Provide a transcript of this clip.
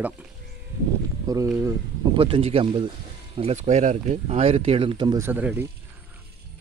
இடம் ஒரு 35க்கு 50 நல்ல ஸ்கொயராக இருக்குது. 1750 சதுர அடி.